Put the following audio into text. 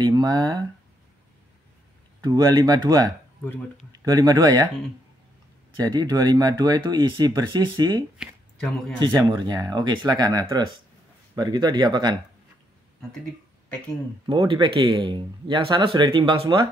5 252. 252. 252 ya. Jadi 252 itu isi bersih si jamurnya. Si jamurnya. Oke, silakan. Nah, terus baru gitu diapakan? Nanti di packing. Mau di packing. Yang sana sudah ditimbang semua?